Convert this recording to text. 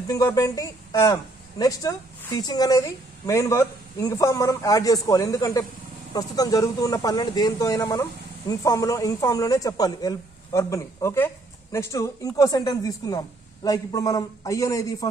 Helping verb ఏంటి? Yam. Next teaching అనేది main verb. Ing form మనం యాడ్ చేసుకోవాలి, ఎందుకంటే ప్రస్తుతం జరుగుతున్న పనులను దేనితో అయినా మనం ఇన్ఫార్మ్ లోనే చెప్పాలి వర్బ్ని. ఓకే, నెక్స్ట్ ఇంకో సెంటెన్స్ తీసుకుందాం. లైక్ ఇప్పుడు మనం ఐ అనేది